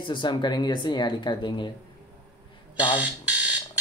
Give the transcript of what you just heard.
तो हम करेंगे जैसे यहाँ लिखा देंगे। तो आप।